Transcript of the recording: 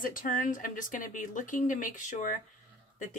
As it turns, I'm just going to be looking to make sure that the